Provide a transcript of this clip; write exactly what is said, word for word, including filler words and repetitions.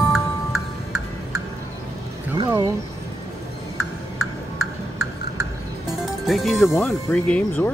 Come on. Take either one, free games or